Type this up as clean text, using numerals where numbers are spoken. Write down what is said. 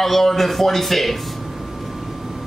Lower than 46.